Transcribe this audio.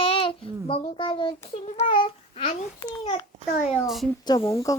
뭔가는 신발 안 신었어요. 진짜 뭔가.